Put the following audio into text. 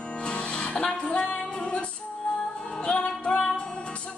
And I cling to love like bread to